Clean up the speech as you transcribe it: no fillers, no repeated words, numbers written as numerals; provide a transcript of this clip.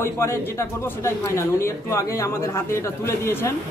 ওই পরে যেটা করবো সেটাই ফাইনাল। উনি একটু আগেই আমাদের হাতে এটা তুলে দিয়েছেন।